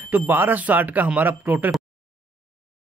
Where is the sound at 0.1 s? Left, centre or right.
Right.